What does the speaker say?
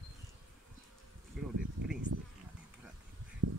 Greu de prins de mare, frate.